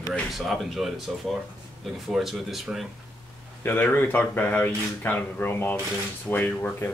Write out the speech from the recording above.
Great, so I've enjoyed it so far. Looking forward to it this spring. Yeah, they really talked about how you were kind of a role model to them, just the way your work ethic.